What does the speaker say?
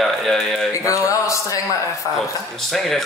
Ik wil wel streng maar rechtvaardig. Klopt. Streng.